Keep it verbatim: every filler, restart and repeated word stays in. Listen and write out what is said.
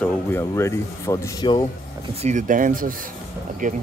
So we are ready for the show. I can see the dancers are getting.